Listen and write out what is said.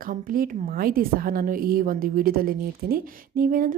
Complete ಮಾಹಿತಿ ಸಹ ನಾನು ಈ ಒಂದು ವಿಡಿಯೋದಲ್ಲಿ ನೀಡ್ತೀನಿ. ನೀವೇನಾದರೂ.